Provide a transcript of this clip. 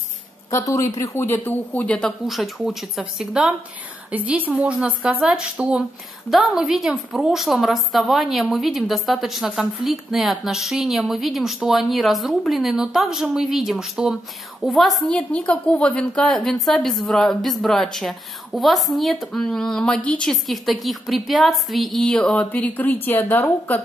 которые приходят и уходят, а кушать хочется всегда. Здесь можно сказать, что да, мы видим в прошлом расставание, мы видим достаточно конфликтные отношения, мы видим, что они разрублены, но также мы видим, что у вас нет никакого венца безбрачия, у вас нет магических таких препятствий и перекрытия дорог,